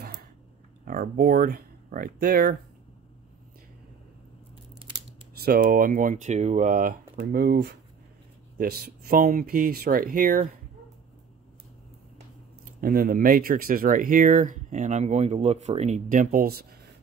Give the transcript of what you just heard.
Our board right there. So I'm going to remove this foam piece right here. And then the matrix is right here, and I'm going to look for any dimples.